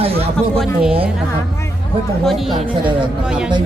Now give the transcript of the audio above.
อำเภอบ้านโมงนะครับเพื่อจะ พอดี การแสดงนะครับใน